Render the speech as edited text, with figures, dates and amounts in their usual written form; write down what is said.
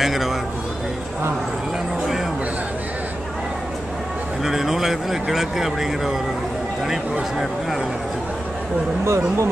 பயங்கரவாதத்தை பற்றி எல்லா நூல்களையும் படிச்சிருக்கேன். என்னுடைய நூலகத்தில் கிழக்கு அப்படிங்கிற ஒரு தனி போர்ஷனாக இருக்கும், அதில் வச்சுருக்கேன். ரொம்ப ரொம்ப.